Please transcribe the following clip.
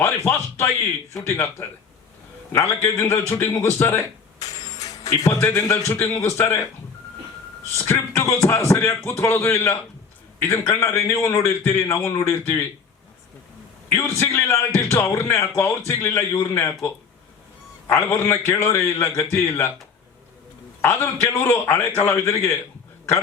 ಭಾರಿ ಫಾಸ್ಟ್ ಆಗಿ ಶೂಟಿಂಗ್ ಆಗ್ತಾ ಇದೆ. 4-5 ದಿನದಲ್ಲಿ ಶೂಟಿಂಗ್ ಮುಗಿಸ್ತಾರೆ, 25 ದಿನದಲ್ಲಿ ಶೂಟಿಂಗ್ ಮುಗಿಸ್ತಾರೆ. ಸ್ಕ್ರಿಪ್ಟ್ಗೂ ಸಹ ಸರಿಯಾಗಿ ಕೂತ್ಕೊಳ್ಳೋದು ಇಲ್ಲ. ಇದನ್ನ ಕಣ್ಣಾರೆ ನೀವು ನೋಡಿರ್ತೀರಿ, ನಾವು ನೋಡಿರ್ತೀವಿ. ಇವ್ರು ಸಿಗ್ಲಿಲ್ಲ ಆರ್ಟಿಸ್ಟು, ಅವ್ರನ್ನೇ ಹಾಕು, ಅವ್ರು ಸಿಗ್ಲಿಲ್ಲ ಇವ್ರನ್ನೇ ಹಾಕು. ಹಳಬರನ್ನ ಕೇಳೋರೇ ಇಲ್ಲ, ಗತಿ ಇಲ್ಲ. ಆದ್ರೂ ಕೆಲವರು ಹಳೆ ಕಲಾವಿದರಿಗೆ.